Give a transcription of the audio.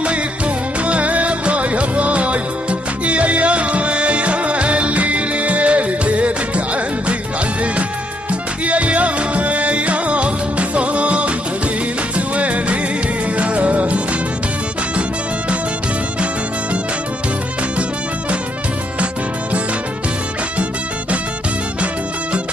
يكون الرأي الرأي يا يا يا الليل ليلك عندي عندي يا يا يا صار.